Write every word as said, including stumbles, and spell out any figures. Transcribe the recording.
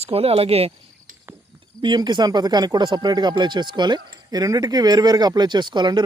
చేసుకోవాలి. అలాగే పిఎం కిసాన్ పథకానికి కూడా సపరేట్గా అప్లై చేసుకోవాలి. ఈ రెండింటికి వేరువేరుగా అప్లై చేసుకోవాలండి.